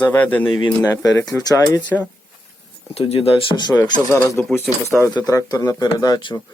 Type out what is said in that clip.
Заведений, він не переключається. Тоді далі що? Якщо зараз, допустимо, поставити трактор на передачу.